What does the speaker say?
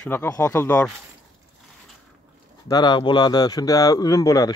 Shunaqa hosildor daraxt bo'ladi, shunday uzum bo'ladi.